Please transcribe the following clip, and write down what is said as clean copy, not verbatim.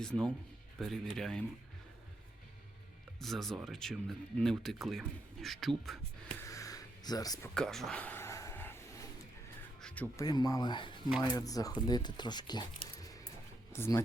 І знов перевіряємо зазори, чи вони не втекли. Щуп. Зараз покажу. Щупи мають заходити трошки.